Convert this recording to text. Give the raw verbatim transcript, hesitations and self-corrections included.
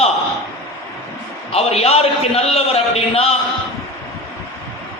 அவர் யாருக்கு நல்லவர் அப்படின்னா.